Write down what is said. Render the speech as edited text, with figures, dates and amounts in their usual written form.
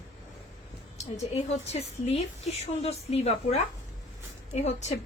এই যে এই হচ্ছে স্লিভ, কি সুন্দর স্লিভ আপুরা। এই হচ্ছে।